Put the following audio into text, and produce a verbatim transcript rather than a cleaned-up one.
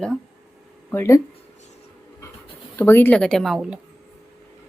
Golden, तू बघितलं का त्या माऊला?